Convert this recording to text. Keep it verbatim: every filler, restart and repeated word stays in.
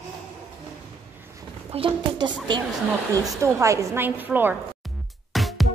We don't take the stairs, Naughty. It's too high. It's ninth floor.